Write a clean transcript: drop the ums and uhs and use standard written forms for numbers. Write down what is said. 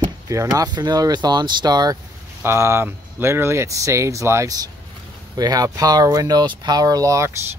If you are not familiar with OnStar, literally it saves lives. We have power windows, power locks.